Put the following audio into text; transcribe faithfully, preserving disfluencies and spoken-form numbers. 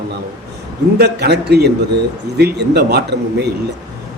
இந்த கணக்கு என்பது இதில் எந்த மாற்றமுமே இல்லை.